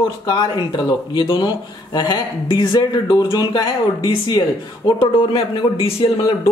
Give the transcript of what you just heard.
और car interlock, ये दोनों है। DZ door zone का है और DCL auto door में अपने को DCL मतलब।